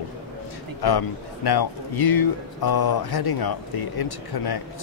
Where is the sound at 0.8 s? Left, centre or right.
Left.